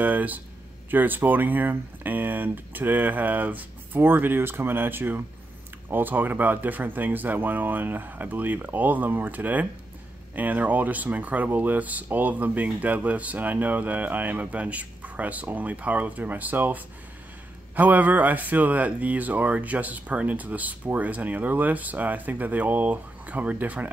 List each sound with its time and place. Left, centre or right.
0.0 s speech: right